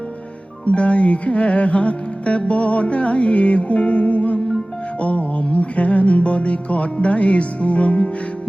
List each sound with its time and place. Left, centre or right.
0.6 s music: left